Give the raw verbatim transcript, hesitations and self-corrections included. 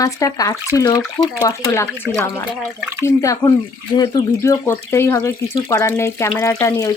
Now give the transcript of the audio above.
মাছটা কাটছিল, খুব কষ্ট লাগছিল আমার, কিন্তু এখন যেহেতু ভিডিও করতেই হবে, কিছু করার নেই। ক্যামেরাটা নিয়ে।